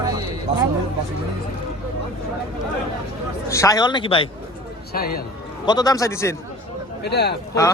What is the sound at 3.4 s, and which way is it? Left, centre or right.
Speech, centre.